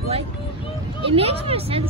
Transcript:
What? It makes more sense.